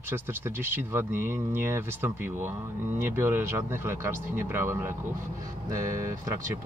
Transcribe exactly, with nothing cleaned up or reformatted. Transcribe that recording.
Przez te czterdzieści dwa dni nie wystąpiło. Nie biorę żadnych lekarstw i nie brałem leków w trakcie.